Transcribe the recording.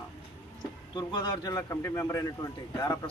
తూర్పుగోదావరి జిల్లా committee member అయినటువంటి గారా.